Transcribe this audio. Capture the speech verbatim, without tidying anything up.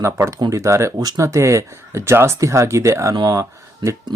ಪಡೆದುಕೊಂಡಿದ್ದಾರೆ. ಉಷ್ಣತೆ ಜಾಸ್ತಿ ಆಗಿದೆ ಅನ್ನುವ ನಿಟ್.